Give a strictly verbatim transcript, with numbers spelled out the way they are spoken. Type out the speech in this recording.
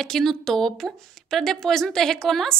Aqui no topo, pra depois não ter reclamação.